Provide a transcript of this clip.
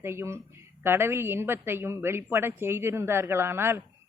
கடவுள் இன்பத்தையும் வெளிப்படச் செய்திருந்தார்களானால்.